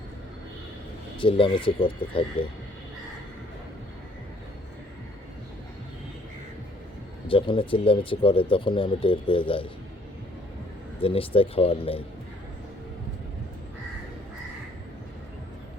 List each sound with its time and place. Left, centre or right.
1.2 s speech: left
7.3 s speech: left
11.0 s speech: left